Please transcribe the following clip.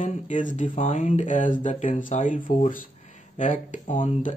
Is defined as the tensile force act on the